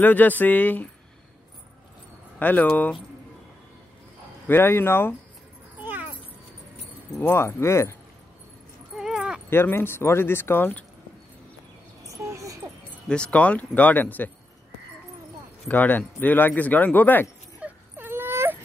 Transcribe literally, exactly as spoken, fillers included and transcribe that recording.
Hello Jesse. Hello. Where are you now? What? Where? Here means, what is this called? This called garden. Say. Garden. Do you like this garden? Go back.